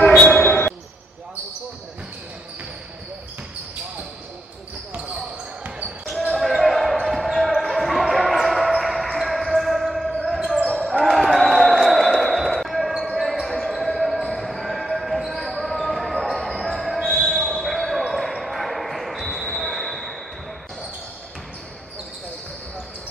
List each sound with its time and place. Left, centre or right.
0.3 s basketball bounce: left
6.4 s basketball bounce: centre
11.3 s music: centre
12.5 s basketball bounce: centre